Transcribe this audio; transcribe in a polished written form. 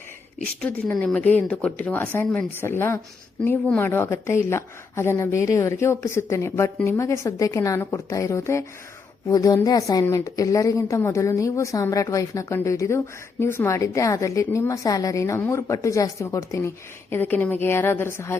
ಇಷ್ಟು ದಿನ ನಿಮಗೆ ಎಂದು ಕೊಟ್ಟಿರುವ ಅಸೈನ್ಮೆಂಟ್ಸ್ ಎಲ್ಲ ನೀವು ಮಾಡೋ ಅಗತ್ಯ ಇಲ್ಲ. ಅದನ್ನು ಬೇರೆಯವರಿಗೆ ಒಪ್ಪಿಸುತ್ತೇನೆ. ಬಟ್ ನಿಮಗೆ ಸದ್ಯಕ್ಕೆ ನಾನು ಕೊಡ್ತಾ ಇರೋದೇ ಒಂದೊಂದೇ ಅಸೈನ್ಮೆಂಟ್. ಎಲ್ಲರಿಗಿಂತ ಮೊದಲು ನೀವು ಸಾಮ್ರಾಟ್ ವೈಫ್ನ ಕಂಡು ಹಿಡಿದು ನ್ಯೂಸ್ ಮಾಡಿದ್ದೇ ಆದಲ್ಲಿ ನಿಮ್ಮ ಸ್ಯಾಲರಿನ 3 ಪಟ್ಟು ಜಾಸ್ತಿ ಕೊಡ್ತೀನಿ. ಇದಕ್ಕೆ ನಿಮಗೆ ಯಾರಾದರೂ ಸಹಾಯ.